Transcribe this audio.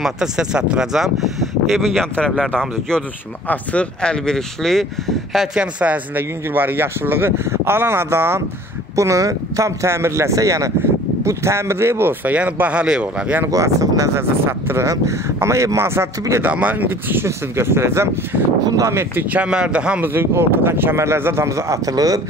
Məlumatda sizə çatdıracağam. Evin yan tərəfləri də hamısı gördüyünüz kimi açıq, əlverişli, həyətyan sahəsində yüngülvari yaşıllığı alan adam bunu tam təmirləsə, yəni bu təmirli ev olsa, yəni bahalı ev olar. Yəni qoy açıq nəzərinizə çatdırım. Amma ev mansardlı bilir, amma indi tikişini sizə göstərəcəm. Fundamentli, kəmərdir, hamısı ortadan kəmərlər zad hamısı atılıb.